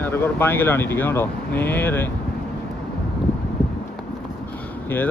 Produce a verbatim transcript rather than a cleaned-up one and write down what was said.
River ബാങ്കിലാണ് ഇരിക്കുന്നത് കേട്ടോ. നേരെ. ഏതാ?